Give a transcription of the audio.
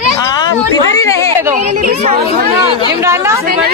आप इधर ही रहे। इमराना।